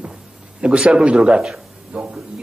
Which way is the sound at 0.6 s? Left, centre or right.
Right.